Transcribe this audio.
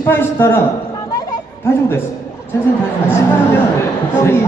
失敗したら大丈夫です。全然大丈夫です。 실패하면 형이.